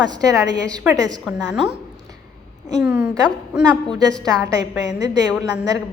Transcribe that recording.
ఫస్టే రెడీ చేసి పెట్టేసుకున్నాను. ఇంకా నా పూజ స్టార్ట్ అయిపోయింది. దేవుళ్ళందరికీ.